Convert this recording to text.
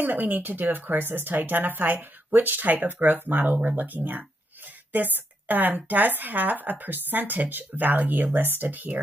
That we need to do, of course, is to identify which type of growth model we're looking at. This does have a percentage value listed here.